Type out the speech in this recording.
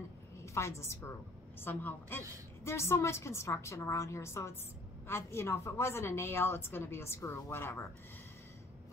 He finds a screw somehow. And there's so much construction around here, so it's, you know, if it wasn't a nail, it's going to be a screw, whatever.